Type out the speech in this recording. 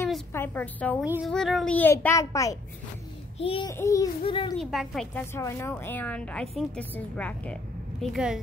Is Piper, so he's literally a bagpipe. He's literally a bagpipe. That's how I know. And I think this is Racket because.